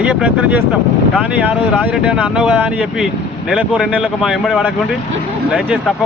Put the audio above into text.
అయ్యే ప్రయత్నం చేస్తాం. కానీ ఆ రోజు రాజిరెడ్డి అని అన్నావు కదా అని చెప్పి నెలకు 2 నెలలకు మా ఎంబడి పడకండి. దయచేసి తప్పకుండా.